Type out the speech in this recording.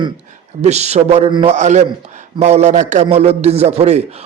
বিশ্ববরেণ্য আলেম মাওলানা কামাল উদ্দিন জাফরি।